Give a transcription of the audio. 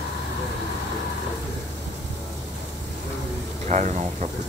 Cairo Northrop.